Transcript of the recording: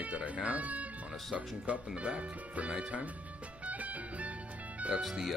That I have on a suction cup in the back for nighttime. That's the